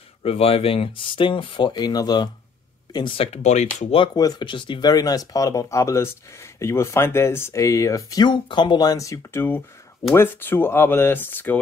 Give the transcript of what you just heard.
Reviving Sting for another insect body to work with, which is the very nice part about Arbalest. You will find there is a few combo lines you do with two Arbalests.